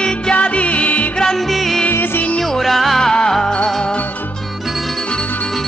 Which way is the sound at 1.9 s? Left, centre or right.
Left.